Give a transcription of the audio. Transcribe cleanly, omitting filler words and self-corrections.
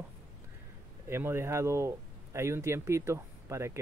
Hemos dejado ahí un tiempito para que